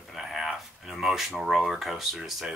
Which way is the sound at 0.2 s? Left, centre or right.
Centre.